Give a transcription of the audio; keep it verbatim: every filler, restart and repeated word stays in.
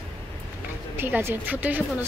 ঠিক আছে, ছত্রিশশো পঞ্চাশ।